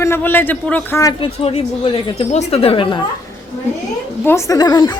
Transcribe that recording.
না বলে যে পুরো খাট ছড়ি বুবে রেখেছে, বসতে দেবে না, বসতে দেবে না।